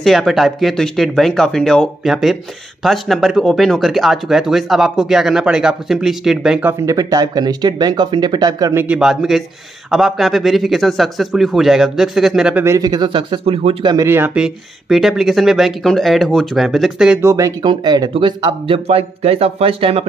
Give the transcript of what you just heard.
यहाँ पे टाइप किए तो state bank of India यहाँ पे फर्स्ट नंबर पे ओपन होकर के आ चुका है। तो गाइस अब आपको क्या करना पड़ेगा, आपको simply state bank of India पे टाइप करना है। State bank of India पे टाइप करने के बाद में गाइस अब आपका यहाँ पे वेरिफिकेशन सक्सेसफुली हो जाएगा। तो देख सकते हैं मेरा पे वेरिफिकेशन सक्सेसफुली हो चुका है। मेरे यहाँ पे पेटीएम एप्लीकेशन में bank account add हो चुका है। देख सकते हैं दो bank account add है। तो गाइस आप जब गाइस आप फर्स्ट टाइम।